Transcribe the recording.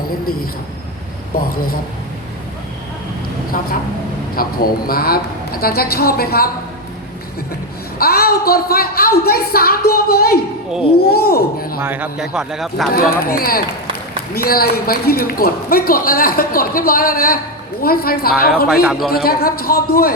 เล่นดีครับ บอกเลยครับ ครับครับ ครับผมมาครับอาจารย์แจ็คชอบไหมครับ อ้าวกดไฟอ้าวได้สามดวงเลย โอ้โห มาครับแจ็คพอตแล้วครับสามดวงครับผม นี่ไงมีอะไรอีกไหมที่ลืมกด ไม่กดแล้วนะ กดเรียบร้อยแล้วนะโอ้ยไฟสาม มาแล้ว คนนี้ ไฟสามดวงแล้วครับ อาจารย์แจ็คครับชอบด้วย